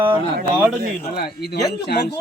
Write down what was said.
Ward ನೀನು. ಅಲ್ಲ, ಇದು ಒಂದು ಚಾನ್ಸ್.